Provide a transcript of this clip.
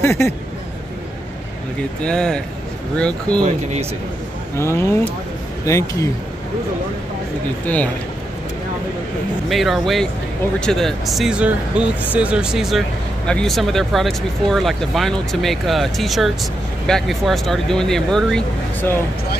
Look at that. Real cool. Quick and easy. Thank you. Look at that. Made our way over to the Siser booth, Siser. I've used some of their products before, like the vinyl to make t-shirts back before I started doing the embroidery. So.